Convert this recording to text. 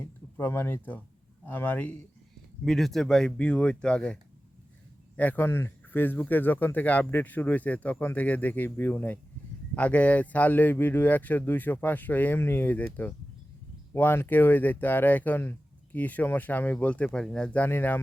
প্রমাণিত। আমার ভিডিওতে ভাই ভিউ হইতো আগে, এখন ফেসবুকে যখন থেকে আপডেট শুরু হয়েছে তখন থেকে দেখি ভিউ নাই। আগে ছাড়লে ভিডিও 100, 200, 500 এমনি হয়ে যেত, 1K হয়ে যেত। আর এখন কি সমস্যা আমি বলতে পারি না, জানি না।